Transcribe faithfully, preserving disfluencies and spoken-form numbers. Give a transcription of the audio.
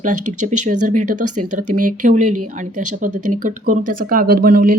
प्लास्टिकच्या पिशव्या जर भेटत असतील तर ती मी एक ठेवलेली आणि त्या अशा पद्धतीने कट करून त्याचा कागद बनवलेला.